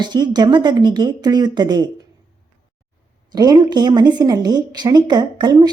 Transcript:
ಮಹರ್ಷಿ ಜಮದಗ್ನಿಗೆ ತಿಳಿಯುತ್ತದೆ. ರೇಣುಕೆಯ ಮನಸ್ಸಿನಲ್ಲಿ ಕ್ಷಣಿಕ ಕಲ್ಮಶ.